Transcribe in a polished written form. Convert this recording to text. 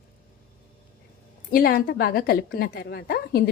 ఇలా అంతా బాగా కలుపుకున్న తర్వాత ఇందులో